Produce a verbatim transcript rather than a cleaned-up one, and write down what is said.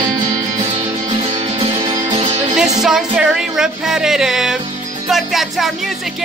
This song's very repetitive, but that's how music